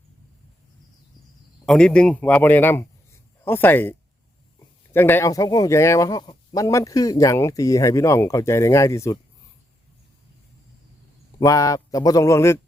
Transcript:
เอานิดนึงว่าบ่แนะนำ เฮาใส่ จังใดเอาทำความเข้าใจง่ายว่ามันคือหยังที่ให้พี่น้องเข้าใจได้ง่ายที่สุด ว่าแต่บ่ต้องลวงลึก